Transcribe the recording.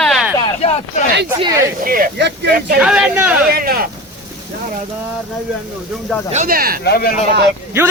76, 80, 81, 99. 4099 देऊन टाका. 99 रुपये. घेऊ.